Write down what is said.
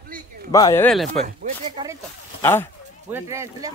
Vaya, denle pues. Voy a traer carrito. Ah. Voy a traer el teléfono.